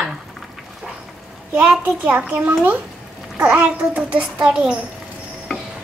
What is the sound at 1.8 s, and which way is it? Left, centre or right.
A child's voice, right.